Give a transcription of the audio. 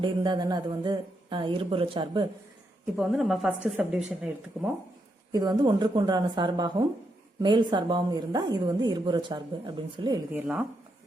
இருந்தால் தானே அது வந்து இருபுற சார்பு. இப்போ வந்து நம்ம ஃபர்ஸ்ட் சப்டிவிஷன் எடுத்துக்குவோம். இது வந்து ஒன்றுக்கொன்றான சார்பாகவும் மேல் சார்பாகவும் இருந்தால் இது வந்து இருபுற சார்பு அப்படின்னு சொல்லி எழுதிடலாம்.